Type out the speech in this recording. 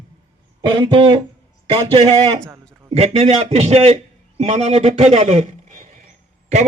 परंतु कालच्या ह्या घटनेने अतिशय मनाला दुःख झालं. का?